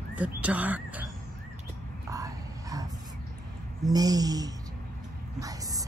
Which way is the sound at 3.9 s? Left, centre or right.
Centre.